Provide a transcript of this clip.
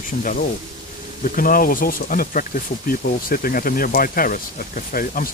At all. The canal was also unattractive for people sitting at a nearby terrace at Café.